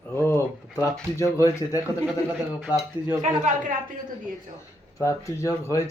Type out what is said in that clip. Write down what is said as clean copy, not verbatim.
ও প্রাপ্তিযোগ হয়েছে, দেখো দেখো দেখো দেখো, প্রাপ্তিযোগ। কেন কালকে রাত্রিরে তো দিয়েছো। প্রাপ্তিযোগ হয়েছে।